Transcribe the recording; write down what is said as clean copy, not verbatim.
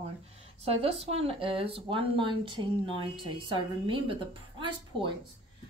So this one is $119.90. So remember the price points.